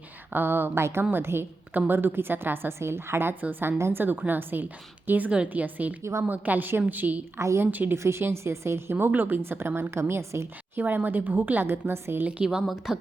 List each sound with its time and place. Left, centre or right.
0.3 s a woman's voice: right
6.0 s a woman's voice: right
6.2 s a woman's voice: right
7.3 s a woman's voice: right
7.7 s a woman's voice: right
7.9 s a woman's voice: right
10.8 s a woman's voice: right
12.3 s a woman's voice: centre